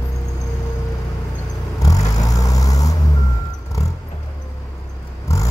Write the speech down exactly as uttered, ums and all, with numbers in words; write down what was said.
(no speech)